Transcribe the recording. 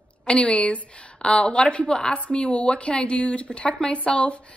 Anyways, a lot of people ask me, well, what can I do to protect myself?